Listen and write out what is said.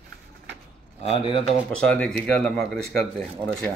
Di na ta magpasalig higala, mga kadiskarte. Ora siya.